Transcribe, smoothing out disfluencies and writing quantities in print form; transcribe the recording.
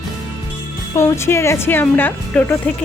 পৌঁছিয়ে গেছি আমরা টোটো থেকে।